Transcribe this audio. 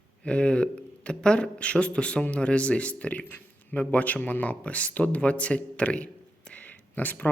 Тепер, що стосовно резисторів, ми бачимо напис 123. Насправді,